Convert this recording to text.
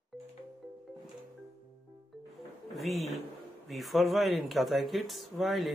V, V for violin. क्या होता है kids? Violin.